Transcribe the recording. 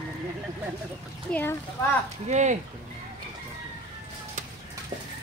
Yeah. Sige.